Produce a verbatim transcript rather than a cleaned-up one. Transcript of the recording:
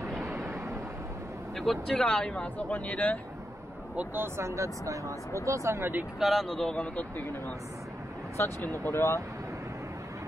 で、こっちが今あそこにいるお父さんが使います。お父さんが陸からの動画も撮ってくれます。サチ君のこれは？